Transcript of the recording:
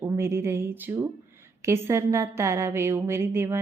ઉમેરી રહી છું. કેસરના તારાવે ઉમેરી દેવાના.